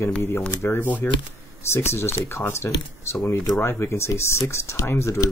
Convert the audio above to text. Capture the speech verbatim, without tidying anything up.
Going to be the only variable here. six is just a constant, so when we derive, we can say six times the derivative.